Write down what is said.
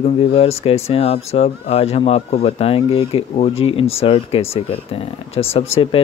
Viewers, कैसे हैं आप सब। आज हम आपको बताएंगे कि ओजी इंसर्ट कैसे करते हैं। अच्छा, सबसे पहले।